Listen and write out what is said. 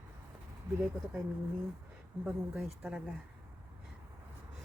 Bigay ko to kay Mingming. Ang bango, guys, talaga.